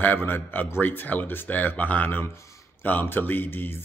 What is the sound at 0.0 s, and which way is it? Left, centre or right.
Speech, left.